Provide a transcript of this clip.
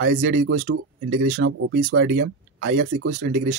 Iz equals to integration of OP square dm, Ix equals to integration.